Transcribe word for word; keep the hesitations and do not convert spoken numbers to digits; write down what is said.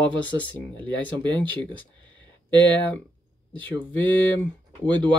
Novas assim, aliás, são bem antigas. É, deixa eu ver, o Eduardo.